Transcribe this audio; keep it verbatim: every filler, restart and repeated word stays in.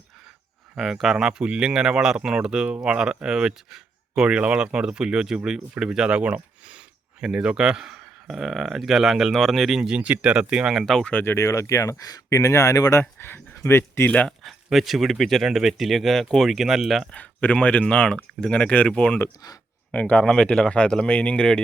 കാരണം ആ പുല്ലിങ്ങനെ വളർത്തുന്നിടത്ത് വളർ വെച്ച് കോഴികളെ വളർത്തുന്നിടത്ത് പുല്ല് വെച്ച് പിടി പിടിപ്പിച്ചാൽ അതാ ഗുണം. പിന്നെ ഇതൊക്കെ ഗലാങ്കൽ എന്ന് പറഞ്ഞൊരു ഇഞ്ചിയും ചിറ്റരത്തിയും അങ്ങനത്തെ ഔഷധ ചെടികളൊക്കെയാണ്. പിന്നെ ഞാനിവിടെ വെറ്റില വെച്ച് പിടിപ്പിച്ചിട്ടുണ്ട്. വെറ്റിലയൊക്കെ കോഴിക്ക് നല്ല ഒരു മരുന്നാണ്. ഇതിങ്ങനെ കയറി പോകുന്നുണ്ട്. കാരണം വെറ്റില കഷായത്തിലെ മെയിൻ ഇൻഗ്രീഡിയൻ.